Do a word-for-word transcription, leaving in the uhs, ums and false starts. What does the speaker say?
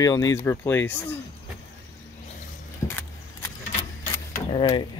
Wheel needs replaced. All right.